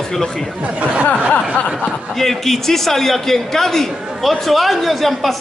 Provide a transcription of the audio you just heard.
Geología. Y el Kichi salió aquí en Cádiz. 8 años ya han pasado.